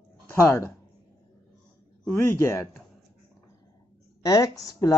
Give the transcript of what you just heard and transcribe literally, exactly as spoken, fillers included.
Third, we get x plus.